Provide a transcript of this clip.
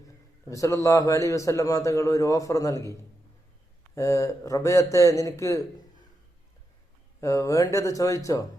നബി സല്ലല്ലാഹു അലൈഹി വസല്ലമ തങ്ങൾ ഒരു ഓഫർ നൽകി. റബിയത്തെ, നിനക്ക് വേണ്ടത് ചോദിച്ചോ.